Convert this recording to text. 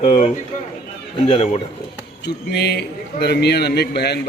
પંજાને vote આપે. ચૂંટણી દરમિયાન અનેક બયાન.